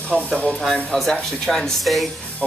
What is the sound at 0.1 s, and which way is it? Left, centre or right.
Speech, centre.